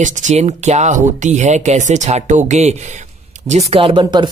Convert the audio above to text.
Chain क्या होती है, कैसे छाटोगे? जिस कार्बन पर